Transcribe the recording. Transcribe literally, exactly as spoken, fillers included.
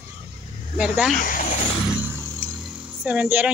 ¿Verdad? Se vendieron.